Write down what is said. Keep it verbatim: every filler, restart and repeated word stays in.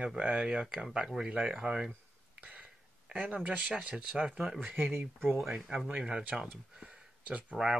A bit earlier, getting back really late at home, and I'm just shattered. So I've not really brought any, I've not even had a chance to just browse.